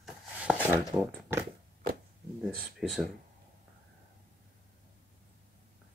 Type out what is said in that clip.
So I bought this piece of.